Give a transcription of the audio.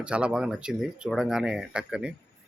చాలా బాగా నచ్చింది చూడంగానే టక్కని.